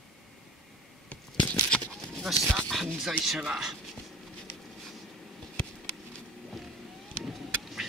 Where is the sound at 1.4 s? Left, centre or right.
Left.